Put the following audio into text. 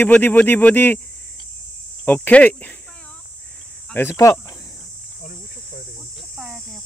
버디 버디 버디. 오케이. Nice 파. 아니, 우측 봐야 되겠는데. 우측 봐야 돼요.